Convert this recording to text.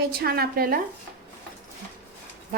छान आपल्याला.